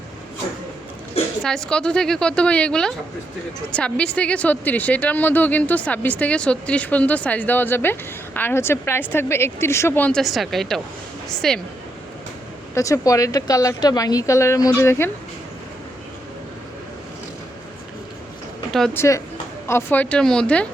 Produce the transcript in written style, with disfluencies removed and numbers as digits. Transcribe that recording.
Size কত থেকে কত ভাই এগুলো? 26 থেকে 36। এটার মধ্যেও কিন্তু 26 থেকে 36 পর্যন্ত সাইজ দেওয়া যাবে। আর হচ্ছে প্রাইস থাকবে 3150 টাকা। এটাও সেম। এটা হচ্ছে পরেরটা কালারটা বাঙ্গি কালারের মধ্যে দেখেন। এটা হচ্ছে অফ হোয়াইটের মধ্যে।